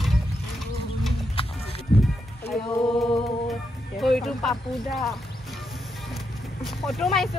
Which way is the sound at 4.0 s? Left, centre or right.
Centre.